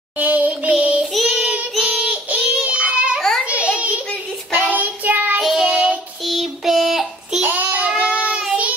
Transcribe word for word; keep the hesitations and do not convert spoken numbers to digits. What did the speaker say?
A B C D E F G H I J K B C.